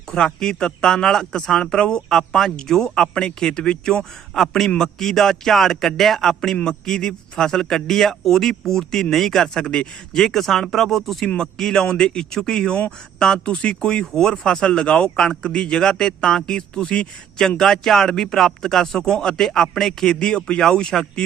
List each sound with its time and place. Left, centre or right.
0.1 s a man's voice: centre